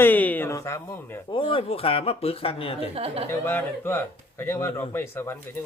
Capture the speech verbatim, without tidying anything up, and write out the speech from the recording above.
ยเนาะ สามโมงเนี่ย โอ้ยผู้ขามาปึกคักเนี่ยเด้ ยังว่านั่นตัวก็ยังว่าดอกไม้สวรรค์ก็ยัง